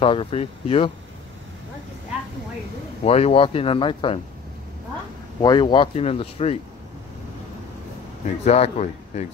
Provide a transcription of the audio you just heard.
Photography. You? I'm just asking why you're doing it. Why are you walking at nighttime? Huh? Why are you walking in the street? Exactly.